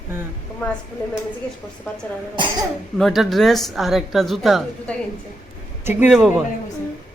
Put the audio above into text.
হ্যাঁ। মা স্কুলে ম্যাম জিজ্ঞেস করছে বাচ্চারা। 9টা ড্রেস আর একটা জুতা। জুতা কিনছে। ঠিক নি রে বাবা?